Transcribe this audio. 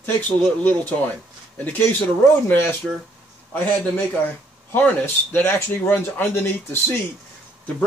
Takes a little time. In the case of the Roadmaster, I had to make a harness that actually runs underneath the seat to